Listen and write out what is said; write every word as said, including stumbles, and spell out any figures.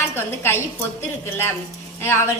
வந்து கை பொத்து இருக்குல்ல, அவர்.